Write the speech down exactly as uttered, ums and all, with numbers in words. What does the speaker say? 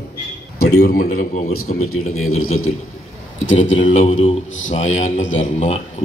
പടിയൂർ മണ്ഡലം കോൺഗ്രസ് കമ്മിറ്റിയുടെ നേതൃത്വത്തിൽ ഇത്തരത്തിലുള്ള ഒരു സായാഹ്ന ധർണ.